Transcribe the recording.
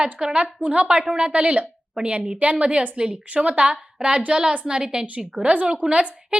राजकारणात पुन्हा पाठवण्यात आलेलं. पण या नेत्यांमध्ये असलेली क्षमता, राज्याला असणारी त्यांची गरज ओळखूनच हे